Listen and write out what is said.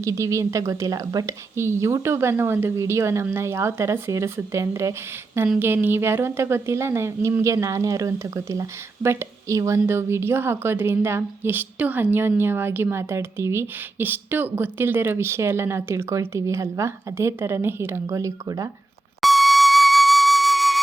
ಹೇಗಿದ್ದೀವಿ ಅಂತ ಗೊತ್ತಿಲ್ಲ, ಬಟ್ ಈ ಯೂಟ್ಯೂಬ್ ಅನ್ನೋ ಒಂದು ವಿಡಿಯೋ ನಮ್ಮನ್ನ ಯಾವ ಥರ ಸೇರಿಸುತ್ತೆ ಅಂದರೆ, ನನಗೆ ನೀವ್ಯಾರು ಅಂತ ಗೊತ್ತಿಲ್ಲ, ನಿಮಗೆ ನಾನು ಯಾರು ಅಂತ ಗೊತ್ತಿಲ್ಲ, ಬಟ್ ಈ ಒಂದು ವಿಡಿಯೋ ಹಾಕೋದ್ರಿಂದ ಎಷ್ಟು ಅನ್ಯೋನ್ಯವಾಗಿ ಮಾತಾಡ್ತೀವಿ, ಎಷ್ಟು ಗೊತ್ತಿಲ್ಲದೆ ಇರೋ ವಿಷಯ ಎಲ್ಲ ನಾವು ತಿಳ್ಕೊಳ್ತೀವಿ ಅಲ್ವಾ? ಅದೇ ಥರನೇ ಈ ರಂಗೋಲಿ ಕೂಡ.